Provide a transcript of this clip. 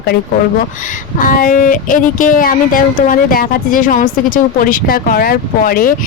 করব। আর এদিকে আমি তোমাদের দেখাচ্ছি যে সমস্ত কিছু পরিষ্কার করার পরে।